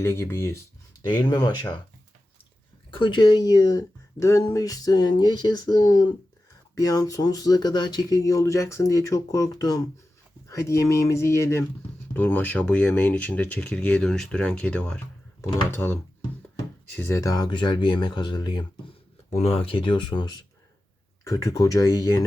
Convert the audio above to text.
Gibiyiz. Değil mi Maşa? Koca ayı dönmüşsün, yaşasın. Bir an sonsuza kadar çekirge olacaksın diye çok korktum. Hadi yemeğimizi yiyelim. Dur Maşa, bu yemeğin içinde çekirgeye dönüştüren kedi var. Bunu atalım. Size daha güzel bir yemek hazırlayayım. Bunu hak ediyorsunuz. Kötü koca ayı yerine.